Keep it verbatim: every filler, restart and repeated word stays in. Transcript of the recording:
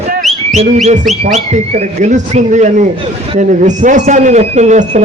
Telugu Desam party ఇక్కడ గెలుస్తుంది అని నేను విశ్వాసాన్ని వ్యక్తం చేస్తున్నాను.